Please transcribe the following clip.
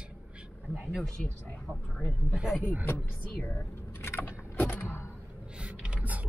I mean, I know she is. I helped her in, but I don't see her.